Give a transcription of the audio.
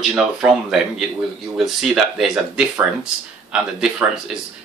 Original from them, you will see that there's a difference, and the difference is